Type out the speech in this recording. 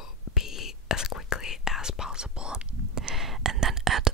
Pee as quickly as possible. And then at